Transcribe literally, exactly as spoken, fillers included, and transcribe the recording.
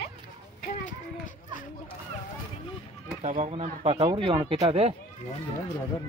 Bu toboq bilan bir pakavur yonib ketadi. Yondi, birodar.